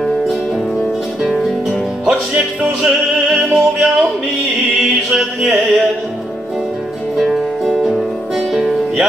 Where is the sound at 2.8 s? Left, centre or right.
Centre.